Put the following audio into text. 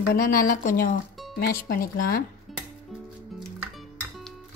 பனானாலாம் கொஞ்சம் மேஷ் பண்ணிக்கலாம்.